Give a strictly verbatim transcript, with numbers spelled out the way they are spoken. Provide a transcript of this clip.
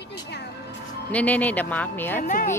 Nee, nee, nee, dat maakt niet uit.